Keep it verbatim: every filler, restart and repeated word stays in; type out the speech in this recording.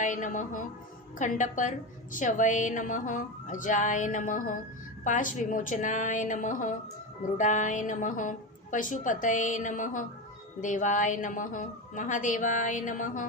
नमः. खंडपर शवये नमः. अजाय नमः. पाशविमोचनाय नमः. मृडाय नमः. पशुपतये नमः. देवाय नमः. महादेवाय नमः.